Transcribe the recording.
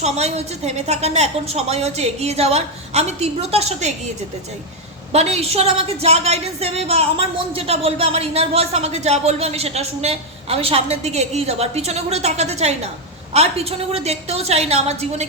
সময় হয়েছে থেমে থাকার না, এখন সময় হয়েছে এগিয়ে যাওয়ার। আমি তীব্রতার সাথে এগিয়ে যেতে চাই। মানে ঈশ্বর আমাকে যা গাইডেন্স দেবে বা আমার মন যেটা বলবে, আমার ইনার ভয়েস আমাকে যা বলবে, আমি সেটা শুনে আমি সামনের দিকে এগিয়ে যাবো। আর পিছনে ঘুরে তাকাতে চাই না, আর পিছনে ঘুরে দেখতেও চাই না আমার জীবনে।